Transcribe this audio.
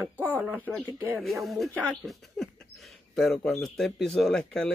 Con la suerte que había un muchacho. Pero cuando usted pisó la escalera.